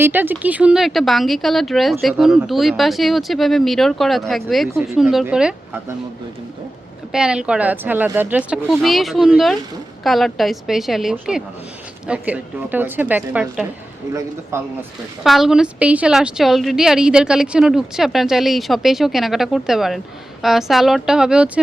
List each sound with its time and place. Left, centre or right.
0.0 s a woman's voice: centre
7.1 s a woman's voice: centre
15.2 s a woman's voice: centre